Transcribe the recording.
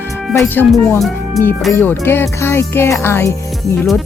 ใบชะมวงมีประโยชน์แก้ไข้แก้ไอ มีรส